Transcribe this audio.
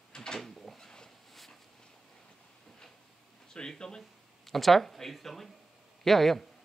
So are you filming? I'm sorry? Are you filming? Yeah, I am.